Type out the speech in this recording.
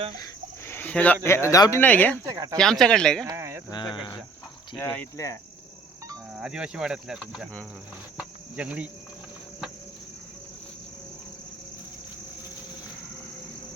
हे गावठी नाही का? हे आमच्याकडलं आहे का? हा, या तुमच्याकडच्या. या ठीक आहे. इथल्या आदिवासी वाड्यातल्या तुमच्या जंगली.